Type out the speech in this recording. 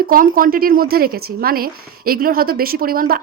কম কোয়ান্টিটির মধ্যে রেখেছি, মানে এগুলোর হয়তো বেশি পরিমাণ বা।